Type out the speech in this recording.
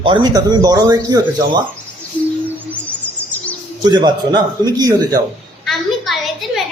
অর্মিতা, তুমি বড় হয়ে কি হতে চাও মা? খুঁজে পাচ্ছ না? তুমি কি হতে চাও? আমি কলেজের।